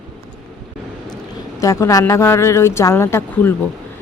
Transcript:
তো এখন রান্নাঘরের ওই জানলাটা খুলবো।